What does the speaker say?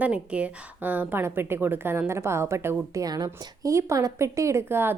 നന്ദനയ്ക്ക് പണപ്പെട്ടി കൊടുക്കുക, നന്ദന പാവപ്പെട്ട കുട്ടിയാണ്. ഈ പണപ്പെട്ടി എടുക്കുക.